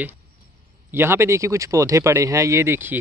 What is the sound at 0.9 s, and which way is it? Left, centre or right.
Speech, right.